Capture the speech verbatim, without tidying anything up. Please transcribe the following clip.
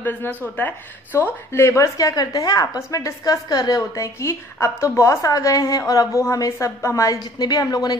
Business होता है। सो, labours क्या करते हैं, आपस में डिस्कस कर रहे होते हैं कि अब तो बॉस आ गए हैं और अब वो हमें सब हमारी जितने भी हम लोगों ने।